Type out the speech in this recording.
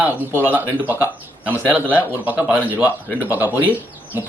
30 ரூபா தான் ரெண்டு பக்கம். நம்ம சேலத்தில் ஒரு பக்கம் 15 ரூபா, ரெண்டு பக்கம் பொரி 30.